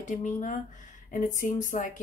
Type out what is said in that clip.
demeanor, and it seems like,